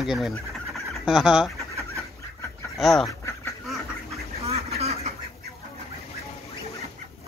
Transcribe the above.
Ginin. Ah.